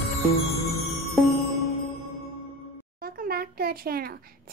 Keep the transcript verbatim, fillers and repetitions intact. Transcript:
Welcome back to our channel.